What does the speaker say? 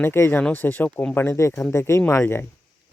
অনেকেই জানো, সেসব কোম্পানিতে এখান থেকেই মাল যায়।